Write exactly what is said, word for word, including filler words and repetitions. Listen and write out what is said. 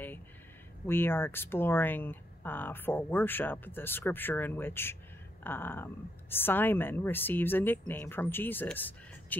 We are exploring uh, for worship the scripture in which um, Simon receives a nickname from Jesus.